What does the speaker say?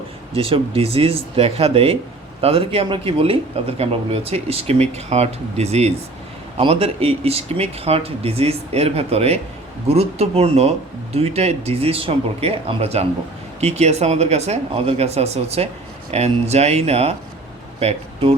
যেসব ডিজিজ দেখা দেয় তাদেরকে আমরা কি বলি? তাদেরকে আমরা বলি হচ্ছে ischemic heart disease. আমাদের এই ischemic heart disease এর ভেতরে গুরুত্বপূর্ণ দুইটা ডিজিজ সম্পর্কে আমরা জানব। কি কি আছে আমাদের কাছে? আমাদের কাছে আছে হচ্ছে অ্যানজাইনা।